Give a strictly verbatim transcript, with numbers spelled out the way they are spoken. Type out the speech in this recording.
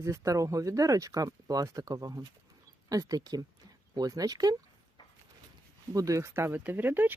Зі старого відерочка пластикового. Ось такі позначки. Буду їх ставити в рядочки.